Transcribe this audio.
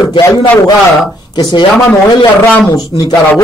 Que hay una abogada que se llama Noelia Ramos, nicaragüense.